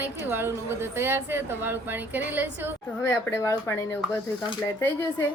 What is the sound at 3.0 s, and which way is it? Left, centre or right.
Speech, centre.